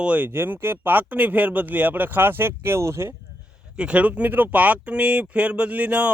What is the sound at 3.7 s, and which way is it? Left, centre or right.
Speech, right.